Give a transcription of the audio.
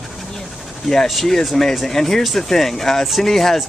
Yeah, she is amazing. And here's the thing, Cindy has